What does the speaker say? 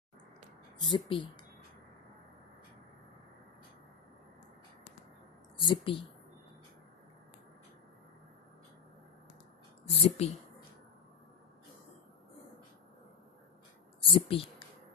Zippy, zippy, zippy, zippy.